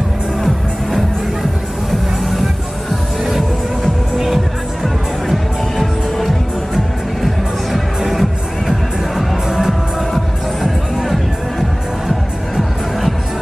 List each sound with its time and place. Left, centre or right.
1.9 s music: centre
4.8 s music: centre
8.1 s music: centre
9.5 s music: centre